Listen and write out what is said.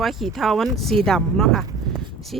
ว่าขี้เถ้ามันสีดำเนาะค่ะ สี